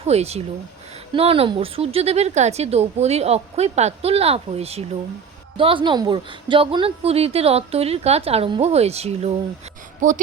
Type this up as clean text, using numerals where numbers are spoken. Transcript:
হয়েছিল। 9 নম্বর, সূর্যদেবের কাছে দ্রৌপদীর অক্ষয় পাত্র লাভ হয়েছিল। 10 নম্বর, জগন্নাথ পুরীতে রথ তৈরির কাজ আরম্ভ হয়েছিল। প্রতি